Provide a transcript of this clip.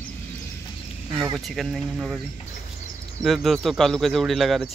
हम लोग को चिकन देंगे हम लोग अभी। दोस्तों कालू कैसे उड़ी लगा रहे।